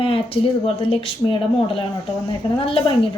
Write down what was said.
മാറ്റിൽ ഇതുപോലത്തെ ലക്ഷ്മിയുടെ മോഡലാണ് കേട്ടോ വന്നേക്കണത്. നല്ല ഭംഗിയുണ്ട്.